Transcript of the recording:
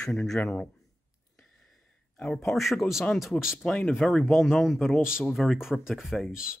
In general. Our Parsha goes on to explain a very well-known but also a very cryptic phase.